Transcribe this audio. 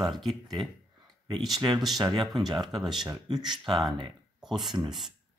Gitti. Ve içler dışlar yapınca arkadaşlar 3 tane kosinüs.